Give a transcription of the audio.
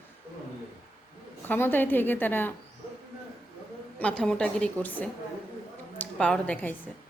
ক্ষমতায় থেকে তারা মাথামোটাগিরি করছে, পাওয়ার দেখাইছে।